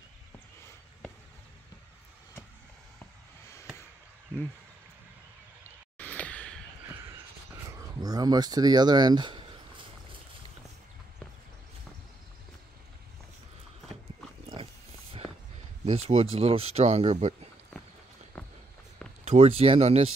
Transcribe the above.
We're almost to the other end. This wood's a little stronger, but towards the end on this